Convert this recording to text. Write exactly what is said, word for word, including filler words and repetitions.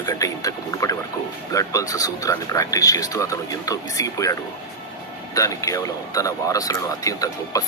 ఎందుకంటే ఇంతకు మునుపటి వరకు బ్లడ్ పల్స్ సూత్రాన్ని ప్రాక్టీస్ చేస్తూ అతను ఎంతో విసిగిపోయాడు. దాన్ని కేవలం తన వారసులను అత్యంత గొప్ప.